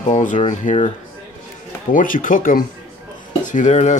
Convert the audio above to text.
Bones are in here. But once you cook them, see there,